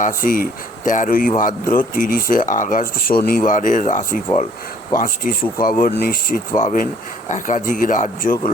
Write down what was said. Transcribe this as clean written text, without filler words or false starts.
রাশি 13ই ভাদ্র 30শে আগস্ট শনিবারের রাশিফল। 5টি সুখবর নিশ্চিত পাবেন। একাধিক রাজ্য।